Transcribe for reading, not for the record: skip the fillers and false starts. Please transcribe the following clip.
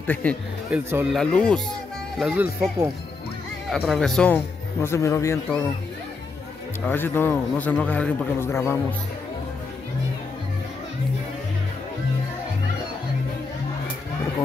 El sol, la luz del foco atravesó, no se miró bien todo. A ver si no se enoja alguien porque los grabamos. Pero como